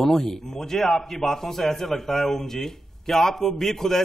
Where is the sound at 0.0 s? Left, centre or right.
Centre.